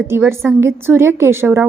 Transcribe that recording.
धर्तीवर संगीत सूर्य केशवराव.